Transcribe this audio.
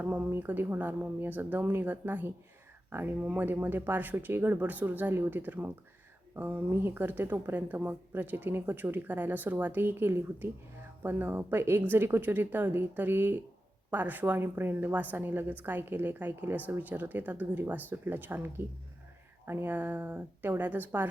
Mummy कधी होणार mummy, असं दम निघत नाही. आणि मग मध्ये मध्ये पार्श्वची गडबड सुरू झाली होती, तर मग मी हे करते तोपर्यंत मग प्रचितीने कचोरी करायला सुरुवातही केली होती. पण एक जरी कचोरी तळली तरी पार्श्व आणि प्रेम वासाने लगेच काय केले काय केले असं विचारत येतात घरी, वास सुटला छान की. आणि तेवढ्यातच.